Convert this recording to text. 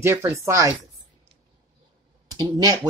Different sizes. Net.